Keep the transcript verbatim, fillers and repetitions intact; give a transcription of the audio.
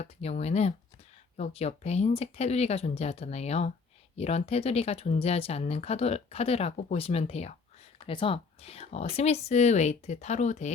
같은 경우에는 여기 옆에 흰색 테두리가 존재하잖아요. 이런 테두리가 존재하지 않는 카드, 카드라고 보시면 돼요. 그래서 어, 스미스 웨이트 타로 덱.